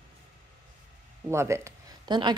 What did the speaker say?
Love it. Then I